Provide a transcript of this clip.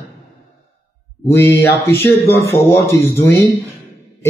We appreciate God for what He's doing.